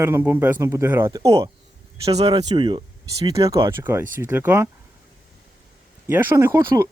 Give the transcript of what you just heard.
Бомбезно буде грати. О! Ще зараз цю світляка, чекай, світляка. Я що не хочу.